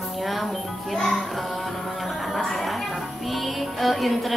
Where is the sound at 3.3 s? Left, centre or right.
Centre.